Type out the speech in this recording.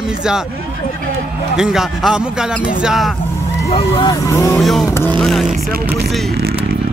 Nga amugalamiza oyo Ronald Sebuguzi.